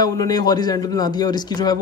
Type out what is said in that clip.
उन्होंने हॉरिजॉन्टल बना दिया और इसकी जो है वो।